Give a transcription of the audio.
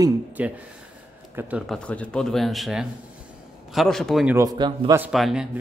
Рынке, который подходит под ВНШ. Хорошая планировка, два спальни,